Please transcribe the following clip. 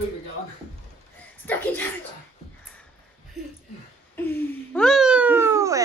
Stuck in challenge. Woo!